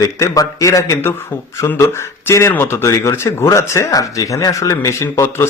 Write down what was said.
দেখতে, বাট এরা কিন্তু খুব সুন্দর চেনের মতো তৈরি করেছে, ঘোরাচ্ছে। আর যেখানে আসলে মেশিন পত্র।